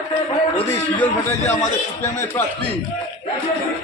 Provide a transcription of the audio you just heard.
যদি সৃজন ভট্টাচার্য আমাদের সিপিএমের প্রার্থী।